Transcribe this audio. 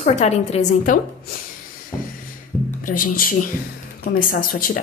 Cortar em três, então, pra gente começar a sua tiragem.